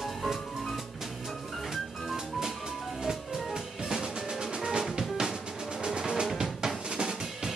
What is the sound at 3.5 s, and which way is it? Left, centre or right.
Drum, centre.